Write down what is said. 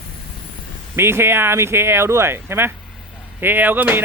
มี KR มี KL ด้วยใช่ไหม KL ก็มี